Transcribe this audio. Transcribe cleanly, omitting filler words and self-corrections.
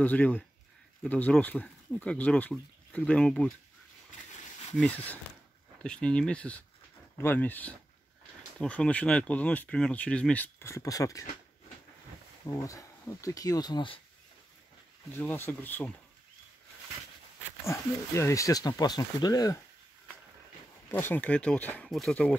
Зрелый, когда взрослый. Ну как взрослый, когда ему будет месяц. Точнее не месяц, 2 месяца. Потому что он начинает плодоносить примерно через месяц после посадки. Вот. Вот такие вот у нас дела с огурцом. Ну, я, естественно, пасынку удаляю. Пасынка это вот это вот.